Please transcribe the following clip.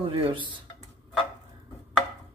Vuruyoruz.